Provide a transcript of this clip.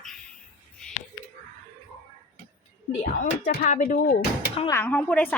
เดี๋ยวจะพาไปดูข้างหลังห้องผู้โดยสาร